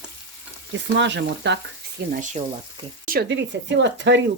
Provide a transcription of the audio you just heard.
І смажимо так всі наші оладки. Що, дивіться, ціла тарілка.